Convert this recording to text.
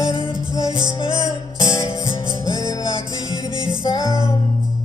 Replacement is plenty likely to be found.